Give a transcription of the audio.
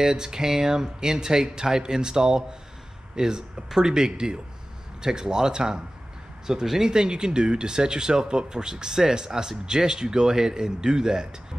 Heads, cam, intake type install is a pretty big deal. It takes a lot of time. So if there's anything you can do to set yourself up for success, I suggest you go ahead and do that.